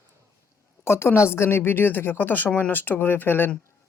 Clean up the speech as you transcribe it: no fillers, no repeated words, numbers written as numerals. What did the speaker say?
কত নাচ গানের ভিডিও দেখে কত সময় নষ্ট করে ফেলেন।